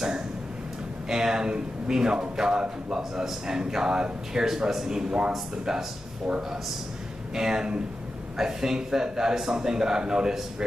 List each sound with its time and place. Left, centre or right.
1.0 s a man's voice: centre
6.2 s a man's voice: right